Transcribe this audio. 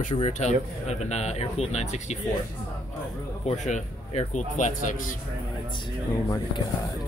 Porsche rear tub out of an air-cooled 964. Porsche air-cooled flat six. Oh my god.